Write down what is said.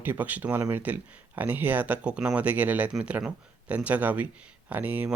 पक्षी तुम्हाला मिळतील. आणि हे आता कोकणामध्ये गेलेले आहेत मित्रांनो, त्यांच्या गावी. आणि.